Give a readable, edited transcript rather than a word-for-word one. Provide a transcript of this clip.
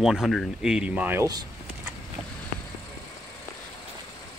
180 miles.